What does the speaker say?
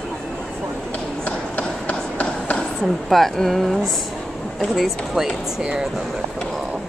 Some buttons. Look at these plates here. Those are cool.